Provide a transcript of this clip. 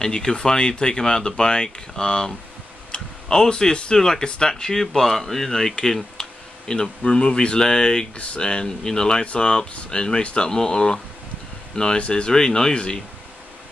And you can finally take him out of the bike. Obviously it's still like a statue, but you know, you can, you know, remove his legs and, you know, lights up and makes that motor noise. It's really noisy.